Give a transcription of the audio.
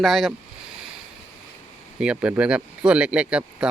ได้ครับ นี่ครับเพื่อนๆครับส่วนเล็กๆครับ